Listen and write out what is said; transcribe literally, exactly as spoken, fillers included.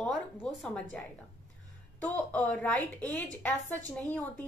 और वो समझ जाएगा। तो right as as such नहीं होती।